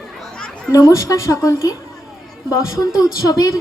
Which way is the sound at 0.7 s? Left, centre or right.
Left.